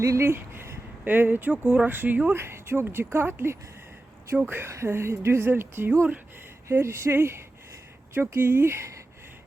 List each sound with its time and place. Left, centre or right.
0.0 s a woman's voice: right